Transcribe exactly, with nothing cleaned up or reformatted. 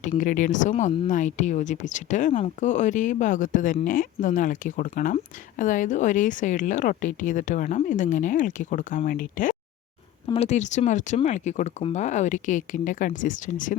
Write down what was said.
ഇൻഗ്രീഡിയൻസും ഒന്നായിട്ട് യോജിപ്പിച്ചിട്ട് നമുക്ക് ഒരേ ഭാഗത്ത് തന്നെ ഇതൊന്ന് ഇളക്കി കൊടുക്കണം. അതായത് ഒരേ സൈഡിൽ റൊട്ടേറ്റ് ചെയ്തിട്ട് വേണം ഇതിങ്ങനെ ഇളക്കി കൊടുക്കാൻ വേണ്ടിയിട്ട്. നമ്മൾ തിരിച്ചും മറിച്ചും ഇളക്കി കൊടുക്കുമ്പോൾ ആ ഒരു കേക്കിന്റെ കൺസിസ്റ്റൻസി.